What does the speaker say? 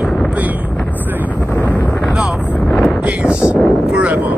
B, C. Love is forever.